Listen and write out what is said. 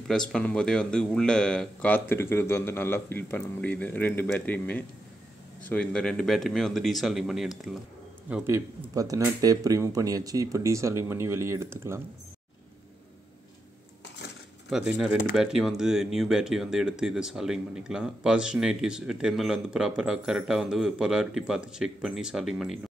Press பண்ணும்போதே வந்து உள்ளே காற்று இருக்கிறது வந்து நல்லா ஃபீல் பண்ண முடியுது ரெண்டு பேட்டரியுமே. ஸோ இந்த ரெண்டு பேட்டரியுமே வந்து டீசால்டிங் பண்ணி எடுத்துடலாம். ஓகே, பார்த்தீங்கன்னா டேப் ரிமூவ் பண்ணியாச்சு. இப்போ டீசால்டிங் பண்ணி வெளியே எடுத்துக்கலாம். பார்த்தீங்கன்னா ரெண்டு பேட்டரி வந்து நியூ பேட்டரி வந்து எடுத்து இதை சால்டிங் பண்ணிக்கலாம். Positive negative terminal வந்து ப்ராப்பராக கரெக்டாக வந்து பொலாரிட்டி பார்த்து செக் பண்ணி சால்டிங் பண்ணிடணும்.